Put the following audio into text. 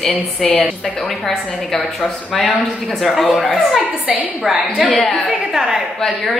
Insane. She's like the only person I think I would trust with my own, just because her own are like the same brow. Don't we figured that out. Well, yours